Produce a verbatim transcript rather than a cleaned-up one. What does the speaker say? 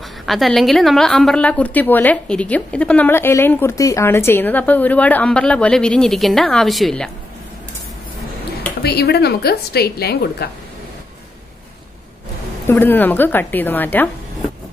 അതല്ലെങ്കിൽ നമ്മൾ അംബ്രല കുർത്തി പോലെ ഇരിക്കും. ഇതിപ്പോ നമ്മൾ എലൈൻ കുർത്തി ആണ് ചെയ്യുന്നത്. അപ്പൊ ഒരുപാട് അംബ്രല പോലെ വിരിഞ്ഞിരിക്കേണ്ട ആവശ്യമില്ല. അപ്പൊ ഇവിടെ നമുക്ക് സ്ട്രെയിറ്റ് ലൈൻ കൊടുക്കാം. ഇവിടുന്ന് നമുക്ക് കട്ട് ചെയ്ത് മാറ്റാം.